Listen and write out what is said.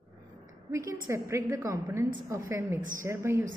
We can separate the components of a mixture by using